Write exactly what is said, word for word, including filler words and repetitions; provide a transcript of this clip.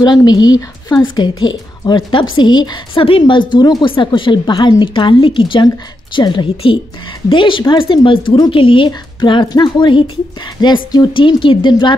सुरंग में ही फंस गए थे और तब से ही सभी मजदूरों को सकुशल बाहर निकालने की जंग चल रही थी। देश भर से मजदूरों के लिए प्रार्थना हो रही थी। रेस्क्यू टीम की दिन रात।